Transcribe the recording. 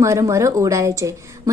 मरमर ओढायचे.